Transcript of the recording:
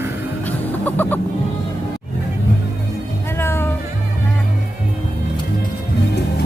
Hello.